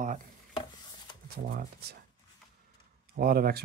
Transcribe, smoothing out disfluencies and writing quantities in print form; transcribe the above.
That's a lot. That's a lot of exercise.